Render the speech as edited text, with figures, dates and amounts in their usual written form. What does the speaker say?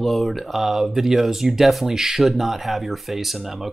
Upload videos, you definitely should not have your face in them.